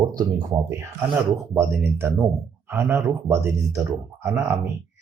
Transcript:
তুমি ঘুমাবে। আনা রুহ বাদিন ইনতা নুম, আনা রুহ বাদিন ইনতা রুম। আনা আমি।